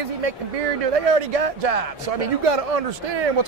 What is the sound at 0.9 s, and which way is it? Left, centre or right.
A man's voice, right.